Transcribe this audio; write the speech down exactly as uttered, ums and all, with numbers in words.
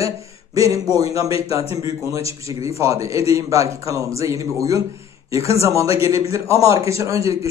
Benim bu oyundan beklentim büyük, onu açık bir şekilde ifade edeyim. Belki kanalımıza yeni bir oyun yakın zamanda gelebilir. Ama arkadaşlar öncelikle